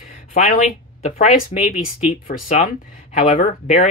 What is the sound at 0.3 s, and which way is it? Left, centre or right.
Speech, left.